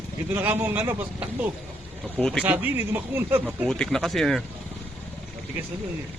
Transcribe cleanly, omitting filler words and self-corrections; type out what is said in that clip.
Dito na kamo ang ano, pas takbo. Maputik na. Sabi ni dumakunat. Maputik na kasi eh. Matigas na doon eh.